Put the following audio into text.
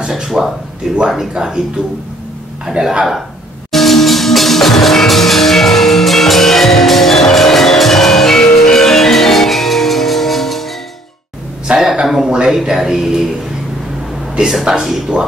Seksual di luar nikah itu adalah halal. Saya akan memulai dari disertasi itu.